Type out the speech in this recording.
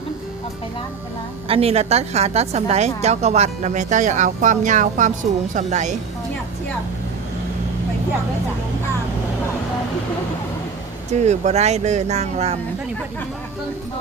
เอาไปล้างไปล้าง อันนี้ละตัดขาตัดส่ำใด เจ้าก็วัดนะแม่ เจ้าอยากเอาความยาวความสูงส่ำใด เทียบ เทียบ ไปเทียบด้วยจ้ะ จื่อบ่ได้เลยนางรำ ตัวนี้พอดี